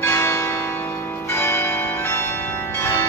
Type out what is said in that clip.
(no speech)